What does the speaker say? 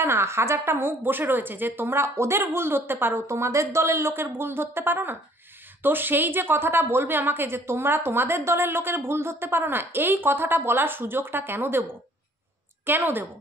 না, হাজারটা মুখ বসে রয়েছে যে তোমরা ওদের ভুল ধরতে পারো, তোমাদের দলের লোকের ভুল ধরতে পারো না। তো সেই যে কথাটা বলবে আমাকে যে তোমরা তোমাদের দলের লোকের ভুল ধরতে পারো না, এই কথাটা বলার সুযোগটা কেন দেব, কেন দেব?